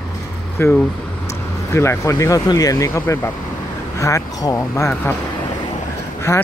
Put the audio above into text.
คือหลายคนที่เขาทุเรียนนี่เขาเป็นแบบ hardcore มากครับ hard.